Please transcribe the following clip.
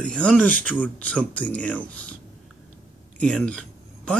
He understood something else. And by